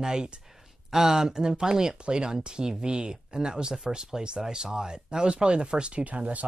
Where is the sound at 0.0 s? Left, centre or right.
Right.